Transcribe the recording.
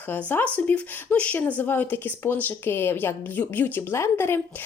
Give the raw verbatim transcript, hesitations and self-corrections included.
Засобів. Ну, ще називають такі спонжики, як б'юті-блендери.